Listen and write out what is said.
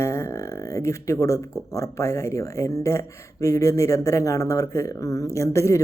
Gift കൊടുക്കും, ഉറപ്പായ കാര്യമാണ്. എന്റെ വീഡിയോ നിരന്തരം കാണുന്നവർക്ക് എന്തെങ്കിലും ഒരു